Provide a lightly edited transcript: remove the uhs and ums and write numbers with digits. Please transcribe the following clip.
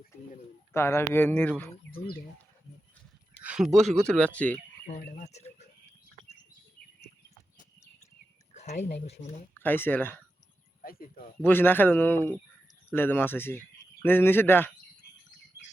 তার আগে বসে গুতুর যাচ্ছে। খাই নাই বেশি মনে হয়। খাইছে এরা। বসে না খেলে লেদে মাছ আইছে নিচে দা।